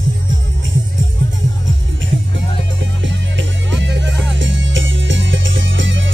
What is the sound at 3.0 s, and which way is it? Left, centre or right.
Music, right.